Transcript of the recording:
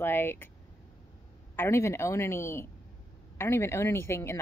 Like, I don't even own anything in the